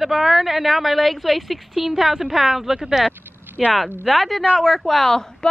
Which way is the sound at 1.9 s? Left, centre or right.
Centre.